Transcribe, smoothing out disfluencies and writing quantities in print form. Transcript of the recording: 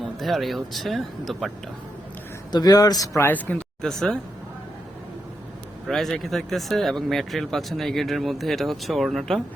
মধ্যে, আর এই হচ্ছে দোপাট্টা। তো ভিউয়ার্স, প্রাইস কিন্তু থাকতেছে, প্রাইস একই থাকতেছে এবং ম্যাটেরিয়াল পাচ্ছেন এই গ্রেডের মধ্যে। এটা হচ্ছে ওড়নাটা।